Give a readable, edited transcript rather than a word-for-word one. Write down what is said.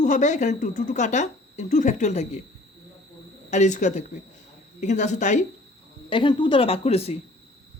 হবে, এখানে two two two কাটা, টু ফ্যাক্টোরিয়াল থাকবে আর স্কোয়ার থাকবে। এখানে যা আছে তাই, এখানে টু দ্বারা ভাগ করেছি।